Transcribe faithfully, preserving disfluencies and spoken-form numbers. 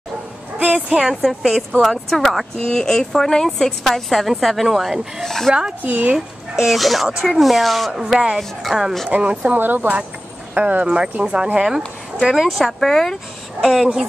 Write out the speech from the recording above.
This handsome face belongs to Rocky, A four nine six five seven seven one. Rocky is an altered male, red, um, and with some little black uh, markings on him. German Shepherd, and he's